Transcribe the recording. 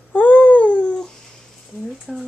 Oh, there we go.